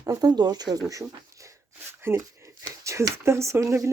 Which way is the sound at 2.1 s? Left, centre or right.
Right.